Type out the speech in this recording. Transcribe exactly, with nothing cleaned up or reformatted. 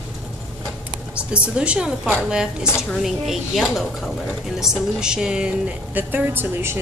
So the solution on the far left is turning a yellow color, and the solution, the third solution,